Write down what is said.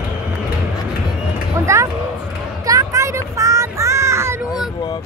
Und da gar keine Fahnen. Ah, nur.